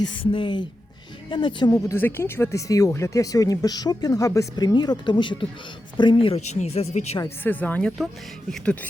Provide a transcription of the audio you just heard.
Дісней. Я на цьому буду закінчувати свій огляд. Я сьогодні без шопінга, без примірок, тому що тут в примірочній зазвичай все зайнято. Їх тут.